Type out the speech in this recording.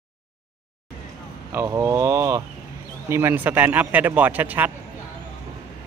โอ้โห นี่มัน stand-up paddleboard ชัดๆ